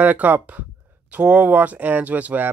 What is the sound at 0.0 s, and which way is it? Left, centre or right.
Speech, right.